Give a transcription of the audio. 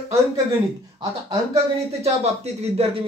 अंकगणित. आता अंकगणिताच्या बाबतीत विद्यार्थी.